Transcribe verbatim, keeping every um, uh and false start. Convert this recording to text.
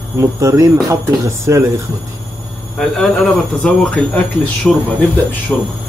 مضطرين نحط الغسالة يا اخوتي. الآن أنا بتذوق الأكل، الشوربة، نبدأ بالشوربة.